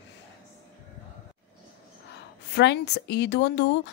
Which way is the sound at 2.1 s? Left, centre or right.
Left.